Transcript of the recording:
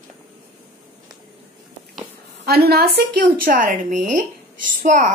अनुनासिक के उच्चारण में स्व।